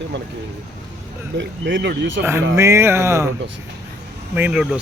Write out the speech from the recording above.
మనకి main road Yusuf road వస్తుంది. Main road.